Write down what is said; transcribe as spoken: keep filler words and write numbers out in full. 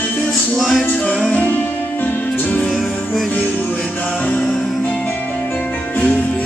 This lifetime, together you and I will be.